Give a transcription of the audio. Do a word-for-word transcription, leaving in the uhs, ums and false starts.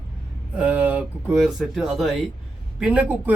Cook wear set അതായി. പിന്നെ cook.